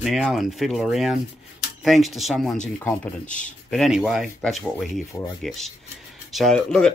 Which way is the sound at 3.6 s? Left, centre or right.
Centre.